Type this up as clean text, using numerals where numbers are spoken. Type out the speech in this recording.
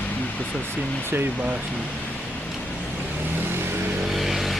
Dito sa Shinsaibashi.